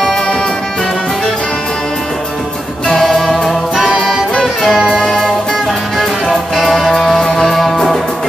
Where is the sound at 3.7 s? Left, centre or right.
Centre.